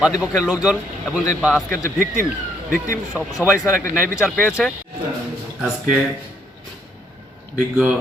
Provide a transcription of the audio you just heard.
বাদীপক্ষের লোকজন এবং যে আজকের যে ভিকটিম সবাই স্যার একটা ন্যায় বিচার পেয়েছে। আজকে বিজ্ঞ।